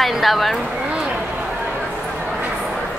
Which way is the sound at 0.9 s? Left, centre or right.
Centre.